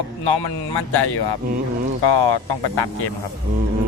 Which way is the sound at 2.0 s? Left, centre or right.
Left.